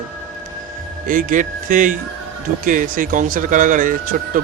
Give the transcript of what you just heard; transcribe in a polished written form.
এই গেট থেকেই ঢুকে সেই কংসের কারাগারে ছোট্ট।